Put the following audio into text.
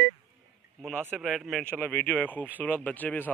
मुनासिब रेट में इंशाल्लाह वीडियो है, खूबसूरत बच्चे भी।